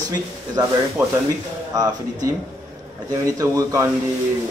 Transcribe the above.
This week is a very important week for the team. I think we need to work on the